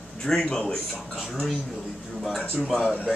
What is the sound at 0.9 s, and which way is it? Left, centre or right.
A man's voice, centre.